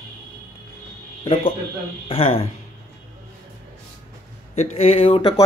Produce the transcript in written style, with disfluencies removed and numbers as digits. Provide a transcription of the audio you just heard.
এটা হ্যাঁ, ওটা।